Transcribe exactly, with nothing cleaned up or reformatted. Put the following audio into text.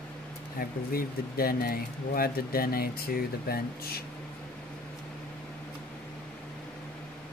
I believe the Dene. We'll add the Dene to the bench.